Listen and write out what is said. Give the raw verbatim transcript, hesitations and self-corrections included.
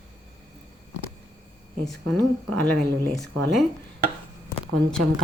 వేసుకొని అల్లం వెల్లుల్లి వేసుకోవాలి కొంచెం.